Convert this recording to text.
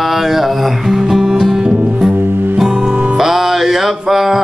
Fire, fire.